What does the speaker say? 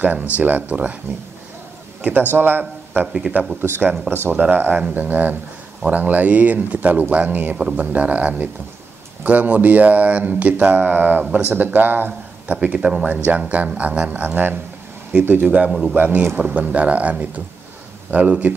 Silaturahmi. Kita sholat, tapi kita putuskan persaudaraan dengan orang lain, kita lubangi perbendaraan itu. Kemudian kita bersedekah, tapi kita memanjangkan angan-angan, itu juga melubangi perbendaraan itu. Lalu kita